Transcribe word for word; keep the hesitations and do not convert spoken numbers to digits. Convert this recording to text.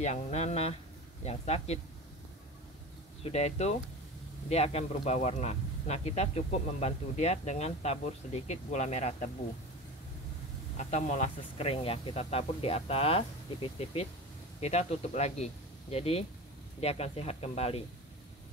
Yang nanah, yang sakit. Sudah itu dia akan berubah warna. Nah, kita cukup membantu dia dengan tabur sedikit gula merah tebu atau molasses kering ya. Kita tabur di atas tipis-tipis, kita tutup lagi. Jadi dia akan sehat kembali.